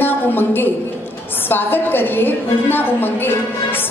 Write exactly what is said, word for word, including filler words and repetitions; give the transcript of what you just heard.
ઉમંગે સ્વાગત કરીએ, પૂરના ઉમંગે.